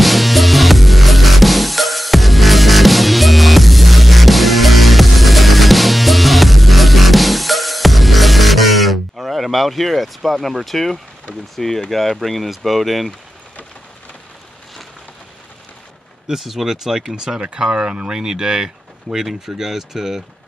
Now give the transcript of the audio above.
All right, I'm out here at spot number 2. I can see a guy bringing his boat in. This is what it's like inside a car on a rainy day, waiting for guys to